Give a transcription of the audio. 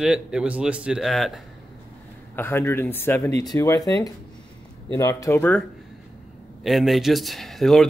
It was listed at 172, I think, in October, and they lowered.